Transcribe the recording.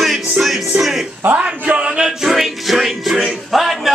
Sleep, sleep, sleep. I'm gonna drink, drink, drink.